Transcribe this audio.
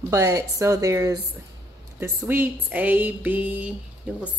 But so there's the suites A, B, you'll